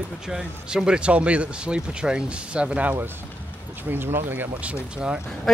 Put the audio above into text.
Train. Somebody told me that the sleeper train's 7 hours, which means we're not going to get much sleep tonight.